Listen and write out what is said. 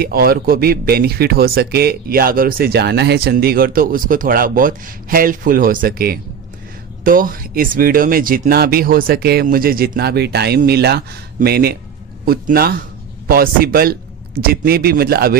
और को भी बेनिफिट हो सके, या अगर उसे जाना है चंडीगढ़ तो उसको थोड़ा बहुत हेल्पफुल हो सके। तो इस वीडियो में जितना भी हो सके, मुझे जितना भी टाइम मिला, मैंने उतना पॉसिबल जितनी भी मतलब।